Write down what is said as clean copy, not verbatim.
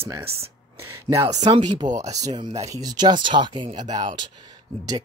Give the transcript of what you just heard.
Now, some people assume that he's just talking about Dick.